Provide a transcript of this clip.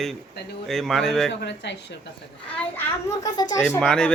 এই money bag 400-র কাছাকাছি। আর আম্মুর কাছে 400 এই মানি।